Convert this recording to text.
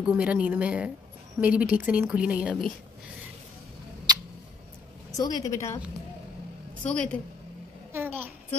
मेरा नींद में है, मेरी भी ठीक से नींद खुली नहीं है अभी। सो गए थे बेटा आप? सो गए थे? सो।